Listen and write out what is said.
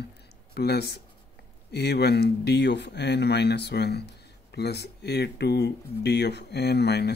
plus a1 d of n minus 1 plus a2 d of n minus.